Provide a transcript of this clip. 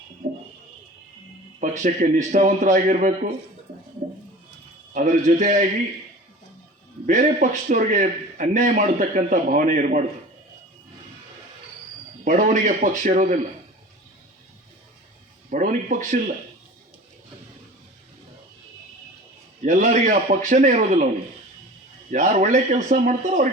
ಪಕ್ಷಕ್ಕೆ ನಿಷ್ಠಾವಂತರಾಗಿರಬೇಕು. ಅದರ ಜೊತೆಯಾಗಿ ಬೇರೆ ಪಕ್ಷದವ್ರಿಗೆ ಅನ್ಯಾಯ ಮಾಡತಕ್ಕಂಥ ಭಾವನೆ ಇರಬಾರ್ದು. ಬಡವನಿಗೆ ಪಕ್ಷ ಇರೋದಿಲ್ಲ, ಬಡವನಿಗೆ ಪಕ್ಷ ಇಲ್ಲ, ಎಲ್ಲರಿಗೆ ಆ ಪಕ್ಷನೇ ಇರೋದಿಲ್ಲ ಅವನಿಗೆ. ಯಾರು ಒಳ್ಳೆ ಕೆಲಸ ಮಾಡ್ತಾರೋ ಅವ್ರಿಗೆ.